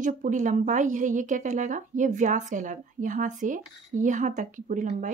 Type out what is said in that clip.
जो पूरी लंबाई है ये क्या कहलाएगा, ये व्यास कहलाएगा। यहाँ से यहाँ तक की पूरी लंबाई।